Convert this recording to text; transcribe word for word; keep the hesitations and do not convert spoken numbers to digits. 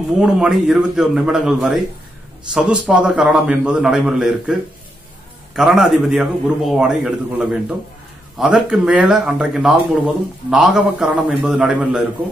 மூணு மணி இருபத்தி ஒரு நிமிடங்கள் வரை சதுஸ்பாத கரணம் என்பது நடைமுறையில் இருக்கு. கரண அதிபதியாக குரு பகவானை எடுத்துக்கொள்ள வேண்டும். அதற்கு மேல அன்றைக்கு நாள் முழுவதும் நாகவ கரணம் என்பது நடைமுறையில் இருக்கும்.